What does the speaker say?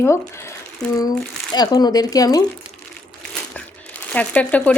হোক, এখন ওদেরকে আমি একটা একটা করে।